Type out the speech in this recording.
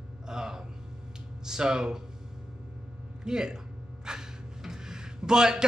So, yeah. But